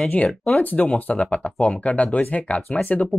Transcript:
Dinheiro. Antes de eu mostrar da plataforma, eu quero dar dois recados. Mais cedo eu